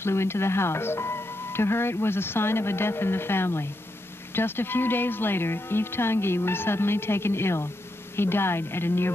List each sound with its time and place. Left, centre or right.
0.0 s speech: left